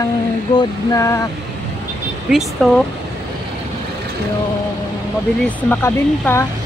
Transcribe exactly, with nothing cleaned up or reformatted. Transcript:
Good na pisto, yung mabilis makabenta.